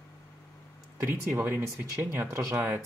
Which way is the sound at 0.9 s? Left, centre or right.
Right.